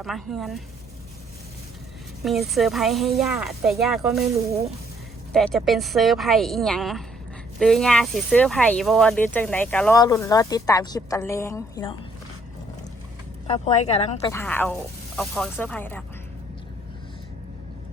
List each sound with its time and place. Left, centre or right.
0.0 s speech: centre
2.2 s speech: centre
5.3 s speech: centre
13.5 s speech: left
14.3 s speech: centre